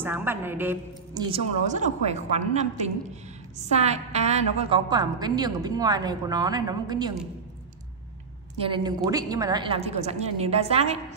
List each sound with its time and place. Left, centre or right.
0.0 s a woman's voice: centre
1.7 s a woman's voice: right
8.6 s a woman's voice: centre